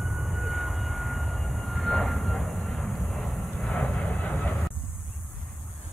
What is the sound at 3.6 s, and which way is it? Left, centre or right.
Vehicle, centre.